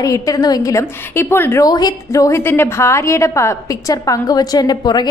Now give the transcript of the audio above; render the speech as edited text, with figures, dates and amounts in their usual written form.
ഇട്ടിരുന്നുവെങ്കിലും ഇപ്പോൾ രോഹിത്തിന്റെ ഭാര്യയുടെ പിക്ചർ പങ്കുവച്ചതിന്റെ പുറകെ.